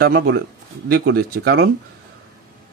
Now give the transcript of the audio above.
আমরা বলে দিয়ে করে দিচ্ছি, কারণ।